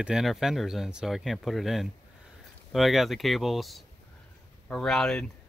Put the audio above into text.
Get the inner fenders in, so I can't put it in. But I got the cables are routed.